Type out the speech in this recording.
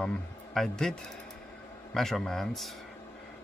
I did measurements.